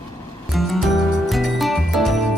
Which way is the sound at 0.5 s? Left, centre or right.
Centre.